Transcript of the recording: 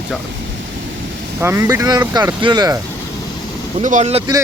കമ്പിട്ട് കടത്തൂലല്ലേ ഒന്ന് വള്ളത്തിലേ.